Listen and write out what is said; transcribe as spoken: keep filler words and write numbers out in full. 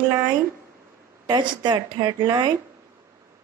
Line, touch the third line.